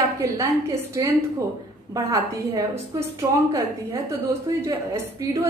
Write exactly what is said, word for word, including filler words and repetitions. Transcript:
आपके लंग के स्ट्रेंथ को बढ़ाती है, उसको स्ट्रॉन्ग करती है। तो दोस्तों ये जो स्पीडो।